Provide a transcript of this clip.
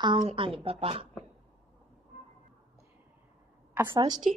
On Alibaba. At first,